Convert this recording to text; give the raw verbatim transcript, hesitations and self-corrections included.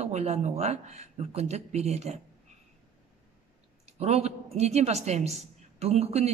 Ойлануға мүмкіндік береді. Робот неден бастаймыз? Бүгінгі күні.